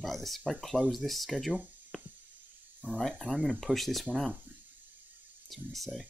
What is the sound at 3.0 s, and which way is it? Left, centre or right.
Speech, centre.